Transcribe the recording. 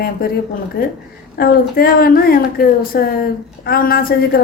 என் பெரிய பொண்ணுக்கு அவளுக்கு தேவைன்னா எனக்கு நான் செஞ்சுக்கிற.